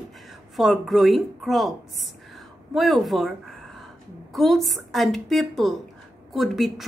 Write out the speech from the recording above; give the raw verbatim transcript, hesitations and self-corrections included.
For growing crops. Moreover, goods and people could be.